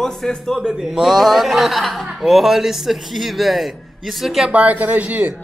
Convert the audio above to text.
Sextou, bebê. Mano, olha isso aqui, velho. Isso aqui é barca, né, Gi?